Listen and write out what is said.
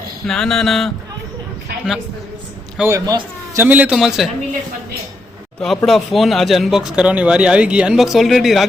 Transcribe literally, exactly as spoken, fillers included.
ના ના ના ના, હવે મસ્ત જમી લે તો મળશે. તો આપણા ફોન આજે અનબોક્સ કરવાની વારી આવી ગઈ. Unbox already.